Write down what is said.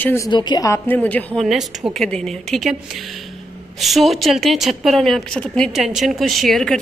दो कि आपने मुझे हॉनेस्ट होके देने हैं, ठीक है। सो चलते हैं छत पर और मैं आपके साथ अपनी टेंशन को शेयर कर।